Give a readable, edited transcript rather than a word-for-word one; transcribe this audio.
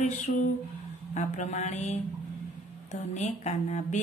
કરીશું. આ પ્રમાણે ધને કાના બે.